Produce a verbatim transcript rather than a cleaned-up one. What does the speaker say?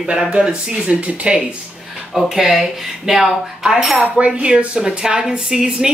But I'm gonna season to taste, okay? Now, I have right here some Italian seasoning.